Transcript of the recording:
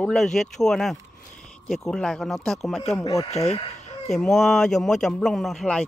Lub lawj ziab tshuaj na. Ces kuv hlais qhov no tag kuv mam coj mus ua tsev. Ces yuav muab cov nplooj no hlais.